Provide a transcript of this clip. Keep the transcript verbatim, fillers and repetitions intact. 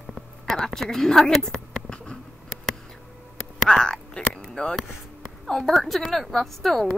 I like chicken nuggets. I like chicken nuggets. Oh, burnt chicken nuggets, but I still